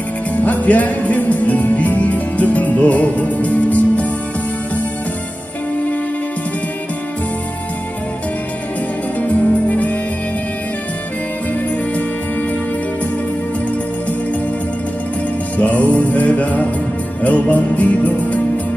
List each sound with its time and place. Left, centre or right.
0.4 s music: left
9.3 s music: left
15.5 s music: left